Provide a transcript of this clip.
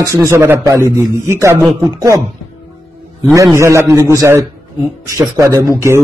Sonisyon pa t ap pale de li. I ka bon kout kòb. Menm jan l ap negosye avèk chèf Kwadèboukè yo.